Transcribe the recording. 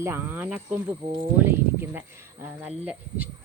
ആനക്കൊമ്പ് പോലെ ഇരിക്കുന്ന നല്ല.